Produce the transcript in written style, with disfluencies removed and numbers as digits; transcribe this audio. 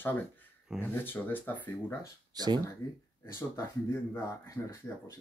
Saben, el hecho de estas figuras que hacen aquí, eso también da energía positiva.